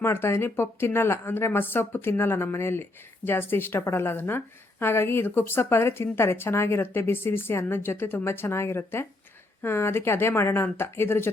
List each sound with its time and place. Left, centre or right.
0.0 s a woman's voice: left